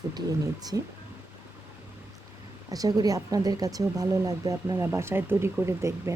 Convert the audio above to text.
ফুটিয়ে নিচ্ছি। আশা করি আপনাদের কাছেও ভালো লাগবে, আপনারা বাসায় তৈরি করে দেখবেন।